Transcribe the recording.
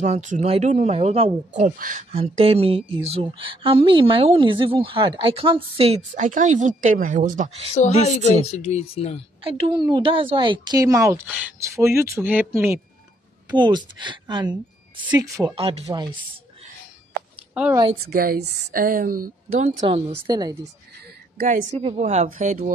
To know. I don't know, my husband will come and tell me his own. And me, my own is even hard. I can't say it. I can't even tell my husband. So how are you going to do it now? I don't know. That's why I came out for you to help me post and seek for advice. All right, guys. Don't turn, stay like this. Guys, you people have heard what.